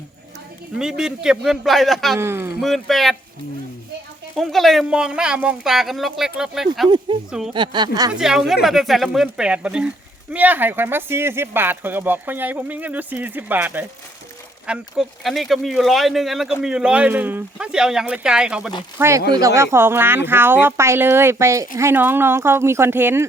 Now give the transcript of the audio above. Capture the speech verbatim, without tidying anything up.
มีบินเก็บเงินปลายทางหมื่นแปด ผมก็เลยมองหน้ามองตากันล็อกเล็กล็อกเล็กเอ้าสูมันจะเอาเงินมาแต่ใส่ละหมื่นแปดบัดนี้ เมียให้ข่อยมาสี่สิบบาทข่อยก็บอกพ่อใหญ่ผมมีเงินอยู่สี่สิบบาทเลย อันก็อันนี้ก็มีอยู่ร้อยหนึ่งอันนั้นก็มีอยู่ร้อยหนึ่งเขาจะเอาอย่างละใจายเขาบัดนี้ ค่อยคุยกับเจ้าของร้านเขาว่าไปเลยไปให้น้องน้องเขามีคอนเทนต์